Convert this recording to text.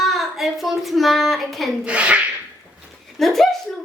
Punkt ma Candy. No też lubię.